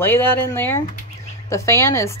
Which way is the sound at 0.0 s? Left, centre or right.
Centre.